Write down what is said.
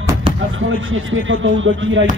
A společně s pěchotou dotírají.